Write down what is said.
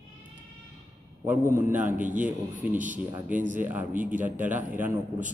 Waliwo munnange ye Olufinishi agenze aluyigira ddala era.